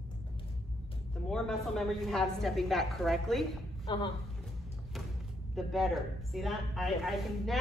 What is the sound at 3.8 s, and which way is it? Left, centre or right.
Speech, centre.